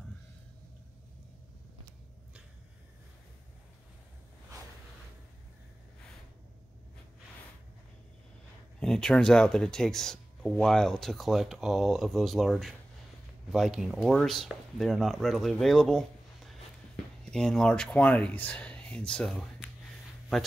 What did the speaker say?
And it turns out that it takes a while to collect all of those large Viking ores. They are not readily available in large quantities. And so by